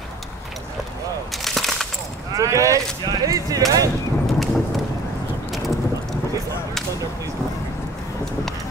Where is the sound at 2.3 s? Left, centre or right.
Right.